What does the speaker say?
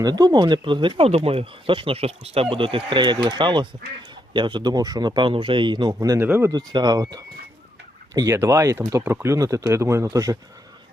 Не думав, не провіряв, думаю, точно щось пусте буде, тих три як лишалося. Я вже думав, що напевно вже і, ну, вони не виведуться, а от є два, і там то проклюнути, то я думаю, ну теж.